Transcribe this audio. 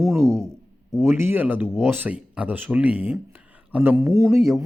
3 ஒலி அல்லது ஓசை அதை சொல்லி அந்த 3.